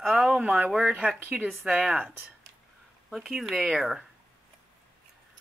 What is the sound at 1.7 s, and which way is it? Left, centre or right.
Speech, centre.